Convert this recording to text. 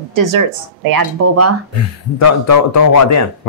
Desserts, they add boba. 豆花店。